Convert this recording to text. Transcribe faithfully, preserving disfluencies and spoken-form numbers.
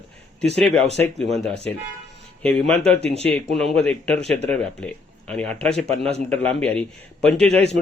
तिसरे व्यावसायिक विमानतळ असेल. हे विमानतळ तीनशे एकोणनव्वद हेक्टर क्षेत्र व्यापले आणि अठराशे पन्नास मीटर लांबी आणि पंचेचाळीस.